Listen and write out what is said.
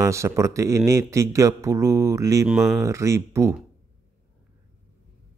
Seperti ini 35.000.